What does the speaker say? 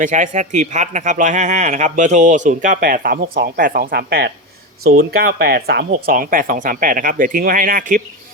ไปใช้ ZT พัทนะครับ155นะครับ เบอร์โทร 0983628238 0983628238 นะครับ เดี๋ยวทิ้งไว้ให้หน้าคลิป